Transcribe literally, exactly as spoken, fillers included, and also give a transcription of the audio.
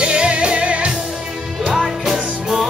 Like a small.